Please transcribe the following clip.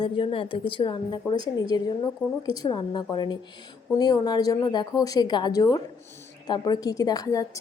জন্য এত কিছু রান্না করেছে, নিজের জন্য কোনো কিছু রান্না করেনি। উনি ওনার জন্য দেখো সে গাজর, তারপরে কী কী দেখা যাচ্ছে।